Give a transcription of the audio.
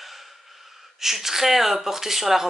Je suis très portée sur la